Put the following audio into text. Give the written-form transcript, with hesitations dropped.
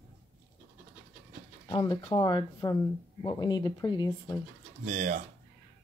On the card from what we needed previously. Yeah.